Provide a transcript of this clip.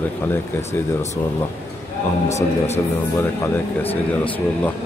عليك يا سيدي رسول الله. اللهم صل وسلم وبارك عليك يا سيدي رسول الله.